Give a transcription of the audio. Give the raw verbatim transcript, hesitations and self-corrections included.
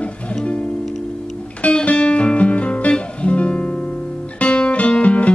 (no speech)